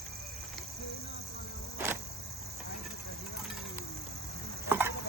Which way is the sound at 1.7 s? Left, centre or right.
Centre.